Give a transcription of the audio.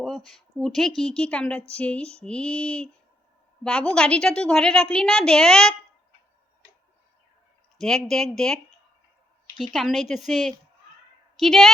উঠে কি কি কামড়াচ্ছে। ই বাবু, গাড়িটা তুই ঘরে রাখলি না? দেখ দেখ দেখ দেখ কি কামড়াইতেছে। কি রে?